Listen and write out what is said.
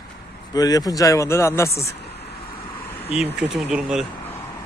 Böyle yapınca hayvanları anlarsınız. İyi mi kötü mü durumları.